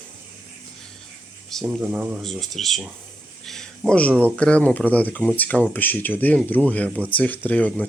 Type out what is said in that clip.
Всім до нових зустрічей. Можу окремо продати, кому цікаво, пишіть один, другий або цих три одночасно.